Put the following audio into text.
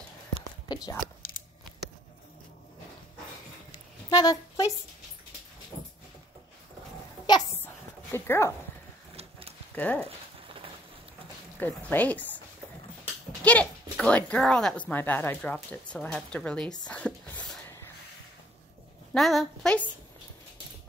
Good job. Nyla, place. Yes. Good girl. Good. Good place. Get it. Good girl. That was my bad. I dropped it, so I have to release. Nyla, place.